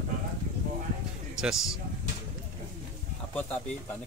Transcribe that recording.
Jos. Abot tapi bannya.